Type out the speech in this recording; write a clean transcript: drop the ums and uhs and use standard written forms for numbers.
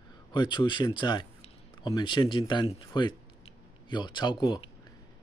会出现在我们现金单会有超过。